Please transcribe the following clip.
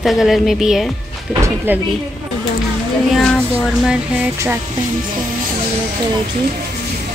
Colour में भी है, तो ठीक लग रही। यहाँ वार्मर है, ट्रैक पैंट्स है अलग अलग तरह की।